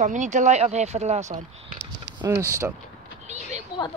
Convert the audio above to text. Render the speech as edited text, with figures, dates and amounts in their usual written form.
We need the light up here for the last one. I'm gonna stop. Leave it.